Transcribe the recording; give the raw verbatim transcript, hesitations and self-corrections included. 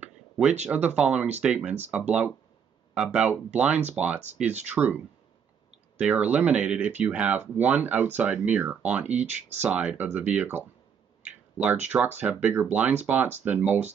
Which of the following statements about, about blind spots is true? They are eliminated if you have one outside mirror on each side of the vehicle. Large trucks have bigger blind spots than most